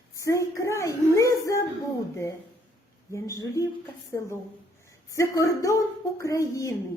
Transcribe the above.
Цей край не забуде. Янжулівка село, це кордон України.